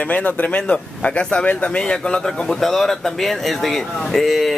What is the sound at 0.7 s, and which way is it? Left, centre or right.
Speech, left.